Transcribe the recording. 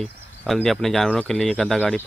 जल्दी अपने जानवरों के लिए गद्दा गाड़ी।